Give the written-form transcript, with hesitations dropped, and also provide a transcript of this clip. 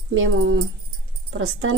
మేము ప్రస్తుతానికి.